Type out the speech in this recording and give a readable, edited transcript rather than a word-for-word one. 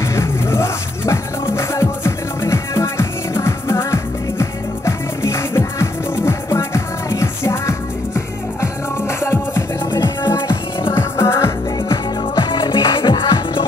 Báilalo, gózalo, siéntelo, menéalo aquí, mamá. Te quiero ver vibrar, tu cuerpo acariciar. Báilalo, gózalo, siéntelo, menéalo aquí, mamá. Te quiero ver vibrar.